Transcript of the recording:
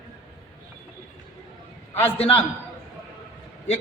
आज दिनांक.